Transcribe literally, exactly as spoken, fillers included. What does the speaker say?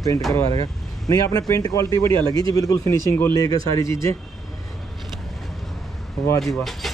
Paint करवा रखा। नहीं, आपने पेंट क्वालिटी बढ़िया लगी जी, बिल्कुल फिनिशिंग को लेकर सारी चीज़ें। वाह जी वाह।